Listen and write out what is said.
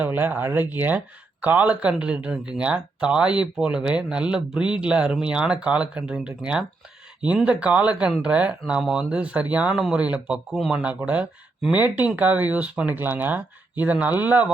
அழகிய காலக்கன்று இருக்குங்க. தாயை போலவே நல்ல ப்ரீடில் அருமையான காலக்கன்று இருக்குங்க. இந்த காலக்கன்றை நாம் வந்து சரியான முறையில் பக்குவம் பண்ணால் கூட மேட்டிங்காக யூஸ் பண்ணிக்கலாங்க. இதை நல்லா.